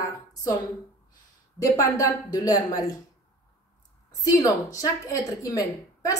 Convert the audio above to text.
sont dépendantes de leur mari. Sinon, chaque être humain,